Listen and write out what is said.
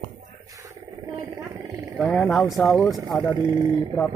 Pengen haus-haus ada di.